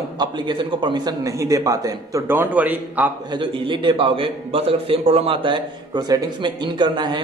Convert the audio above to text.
Application को permission नहीं दे पाते हैं। तो don't worry, आप है जो इजीली दे पाओगे। बस अगर सेम प्रॉब्लम आता है तो सेटिंग्स में इन करना है।